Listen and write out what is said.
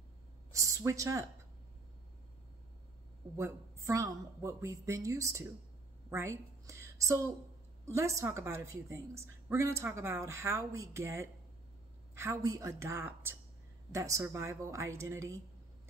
Switch up from what we've been used to, right? So let's talk about a few things. We're going to talk about how we adopt that survival identity.